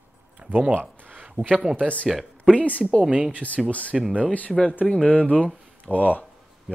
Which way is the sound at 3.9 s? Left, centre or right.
Centre.